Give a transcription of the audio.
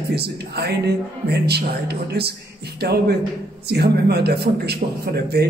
Wir sind eine Menschheit. Und ich glaube, Sie haben immer davon gesprochen, von der Welt.